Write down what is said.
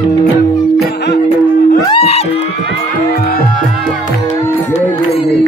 जय जय जय.